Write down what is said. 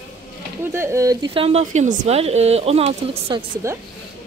Burada difenbafyamız var. 16'lık saksıda.